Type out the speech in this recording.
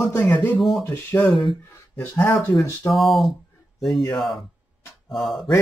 One thing I did want to show is how to install the